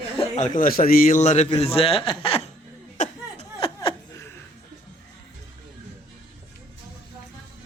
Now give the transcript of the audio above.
Arkadaşlar iyi yıllar hepinize.